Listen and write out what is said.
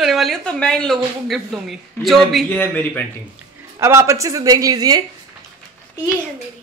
होने वाली हूँ, तो मैं इन लोगों को गिफ्ट दूंगी जो भी। ये है मेरी पेंटिंग, अब आप अच्छे से देख लीजिए। ये है मेरी।